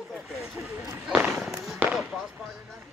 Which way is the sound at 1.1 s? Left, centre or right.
Centre.